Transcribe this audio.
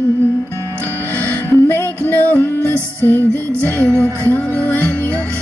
Make no mistake, the day will come when you.